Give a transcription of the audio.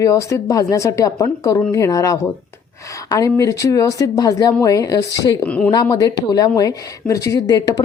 व्यवस्थित भाजण्यासाठी आपण करून घेणार आहोत. आणि मिरची व्यवस्थित भाजल्यामुळे, उन्हामध्ये ठेवल्यामुळे मिरचीची देठं पण.